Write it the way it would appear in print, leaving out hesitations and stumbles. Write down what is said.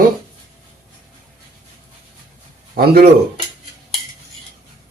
అందులో.